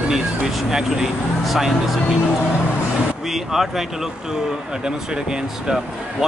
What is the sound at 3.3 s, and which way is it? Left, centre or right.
Speech, centre.